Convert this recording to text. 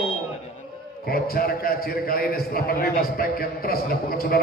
Kocar kacir kali ini setelah menerima spike yang keras dilakukan saudara.